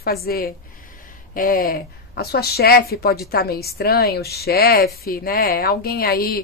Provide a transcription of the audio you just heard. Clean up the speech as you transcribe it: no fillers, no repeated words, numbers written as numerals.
Fazer. A sua chefe pode estar meio estranho, o chefe, né? Alguém aí.